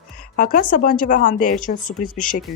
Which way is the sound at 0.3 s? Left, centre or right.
Left.